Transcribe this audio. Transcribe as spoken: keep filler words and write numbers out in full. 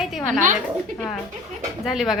माहिती मला आलेलं. हा, झाली बघा.